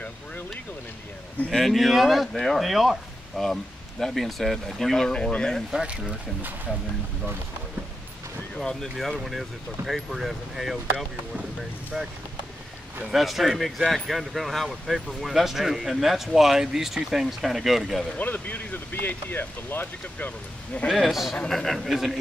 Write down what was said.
Guns were illegal in Indiana. And you're right, they are. They are. That being said, a dealer or a manufacturer can have them regardless of where they are. Well, and then the other one is if they're papered as an AOW when they're manufactured. That's true. Same exact gun, depending on how it was papered when it That's true, and that's why these two things kind of go together. One of the beauties of the BATF, the logic of government. This is an